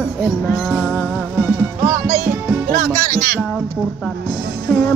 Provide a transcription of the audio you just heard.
Ena.